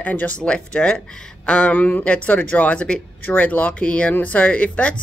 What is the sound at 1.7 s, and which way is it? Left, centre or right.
Speech, left.